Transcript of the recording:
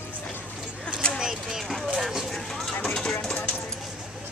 You made me run faster. I made you run faster.